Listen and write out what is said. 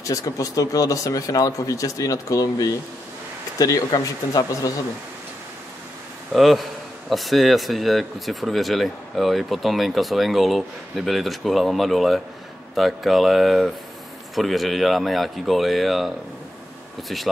Česko postoupilo do semifinále po vítězství nad Kolumbií. Který okamžik ten zápas rozhodl? Asi, že kluci furt věřili. Jo, i po tom inkasovém gólu, kdy byli trošku hlavama dole, tak ale furt věřili, že dáme nějaký góly a kluci šla.